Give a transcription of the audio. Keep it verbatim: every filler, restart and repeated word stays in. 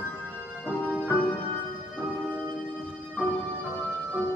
(no speech)